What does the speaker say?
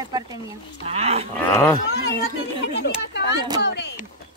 De parte mía. Ah. Yo te dije que te iba a acabar, pobre.